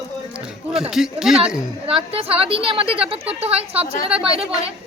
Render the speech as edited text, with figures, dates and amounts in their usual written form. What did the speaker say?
পুরোটা। এবার রাত্রে সারাদিনই আমাদের যাতায়াত করতে হয়, সব ছেলেরাই বাইরে পড়ে।